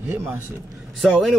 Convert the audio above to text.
Hit my shit. So anyway.